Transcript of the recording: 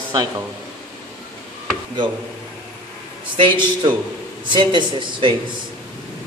Cycle. Go. Stage 2, Synthesis phase.